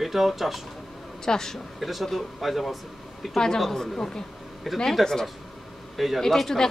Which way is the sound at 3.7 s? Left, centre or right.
Centre.